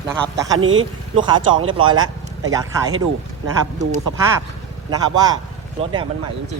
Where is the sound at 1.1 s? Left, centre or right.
Centre.